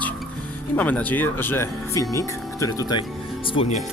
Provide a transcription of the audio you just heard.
I mamy nadzieję, że filmik, który tutaj wspólnie